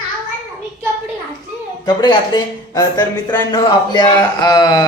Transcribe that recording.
मी कपडे घातले. कपडे घातले. तर मित्रांनो, आपल्या